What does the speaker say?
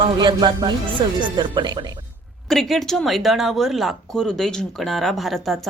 पाहुयात बातमी सविस्तरपणे. क्रिकेटच्या मैदानावर लाखो हृदय जिंकणारा भारताचा.